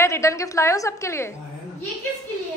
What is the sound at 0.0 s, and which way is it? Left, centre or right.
A woman's voice, centre.